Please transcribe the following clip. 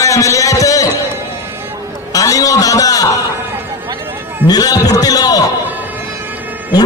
MLA te alingo dada Niral Purti lo.